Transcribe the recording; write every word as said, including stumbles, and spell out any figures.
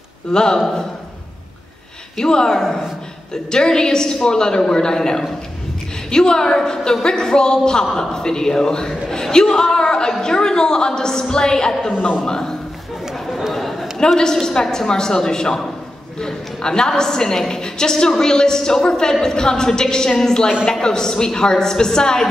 Love. You are the dirtiest four-letter word I know. You are the Rickroll pop-up video. You are a urinal on display at the MoMA. No disrespect to Marcel Duchamp. I'm not a cynic, just a realist overfed with contradictions like Necco sweethearts. Besides,